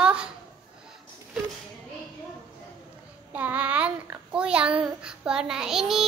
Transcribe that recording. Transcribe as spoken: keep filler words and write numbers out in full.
Dan aku yang warna ini.